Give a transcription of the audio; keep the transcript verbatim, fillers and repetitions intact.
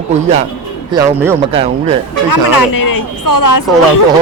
ကိုကြီးကဖေအောင်မင်းကိုမကန်ဘူးတဲ့စိတ်ချ အမနာနေတယ်စောသား စောတာစော။